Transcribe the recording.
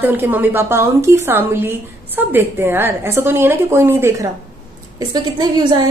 उनके mummy papa, उनकी family, सब देखते हैं यार। ऐसा तो नहीं है ना कि कोई नहीं देख रहा। इस पे कितने व्यूज आए?